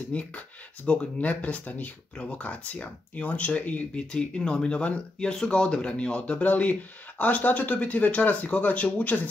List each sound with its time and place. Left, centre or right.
0.1 s speech: left
4.1 s speech: centre; by 9.3 s left